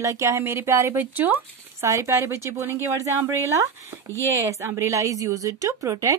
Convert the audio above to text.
क्या है मेरे प्यारे बच्चों? सारे प्यारे बच्चे बोलेंगे, what is umbrella? Yes, umbrella is used to protect.